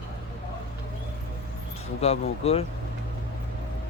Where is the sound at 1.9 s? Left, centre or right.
Left.